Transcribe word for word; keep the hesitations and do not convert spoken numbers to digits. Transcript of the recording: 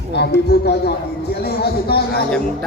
เอามีผู้ต่อยอดอีกเชียร์เล่ว่าสิต่อยอด ยัง